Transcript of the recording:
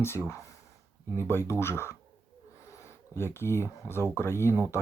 І небайдужих, які за Україну.